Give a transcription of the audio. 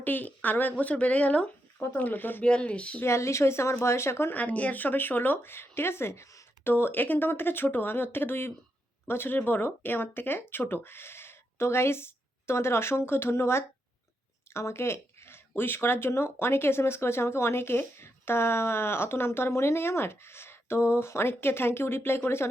আরও এক বছর বেড়ে গেল। কত হলো তোর? 42। 42 হয়েছে আমার বয়স এখন, আর এর সবে 16, ঠিক আছে? তো এ কিন্তু আমার থেকে ছোট, আমি ওর থেকে 2 বছরের বড়, এ আমার থেকে ছোট। তো গাইস, তোমাদের অসংখ্য ধন্যবাদ আমাকে উইশ করার জন্য। অনেকে SMS করেছে আমাকে, অনেকে, তা অত নাম তো আর মনে নেই আমার। তো অনেককে thank you reply করেছে।